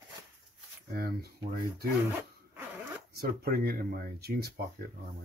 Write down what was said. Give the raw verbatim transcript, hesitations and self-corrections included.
And what I do, instead of putting it in my jeans pocket or my